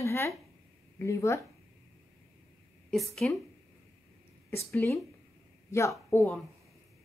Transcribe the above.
है liver, skin, spleen या ovum.